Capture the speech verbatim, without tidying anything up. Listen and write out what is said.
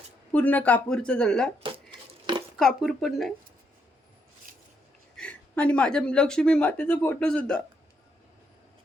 पूर्ण कापूरचं झाला, कापूर पण नाही. आणि माझ्या लक्ष्मी मातेचा फोटो सुद्धा.